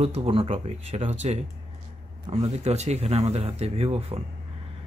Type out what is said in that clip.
গুরুত্বপূর্ণ টপিক, সেটা হচ্ছে আমরা দেখতে পাচ্ছি এখানে আমাদের হাতে ভিভো ফোন।